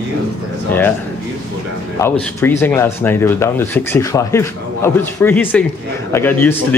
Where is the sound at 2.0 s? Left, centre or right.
Centre.